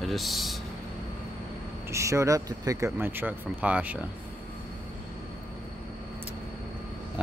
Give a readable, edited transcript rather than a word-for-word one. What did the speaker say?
I just showed up to pick up my truck from Pasha.